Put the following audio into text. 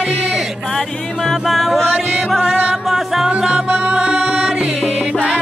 बारीमा बावरी भयो बसाउँछ बारी।